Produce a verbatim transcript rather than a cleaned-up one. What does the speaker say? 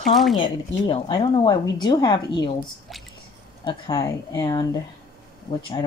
Calling it an eel. I don't know why. We do have eels. Okay, and which I don't.